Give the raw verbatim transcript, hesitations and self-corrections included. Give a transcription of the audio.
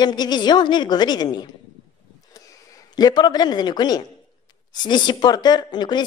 Division ثني ذك فريدني. Le problème ذ نكوني c'est les supporters نكوني.